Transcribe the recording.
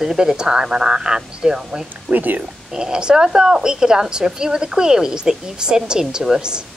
A bit of time on our hands, don't we? We do. Yeah, so I thought we could answer a few of the queries that you've sent in to us.